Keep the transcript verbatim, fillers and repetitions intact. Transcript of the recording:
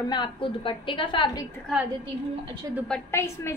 मैं आपको दुपट्टे का फैब्रिक दिखा देती हूँ। अच्छा, दुपट्टा इसमें।